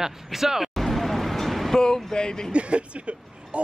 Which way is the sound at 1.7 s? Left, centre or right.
Left.